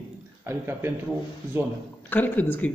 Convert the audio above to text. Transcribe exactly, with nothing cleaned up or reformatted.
adică pentru zonă. Care credeți că e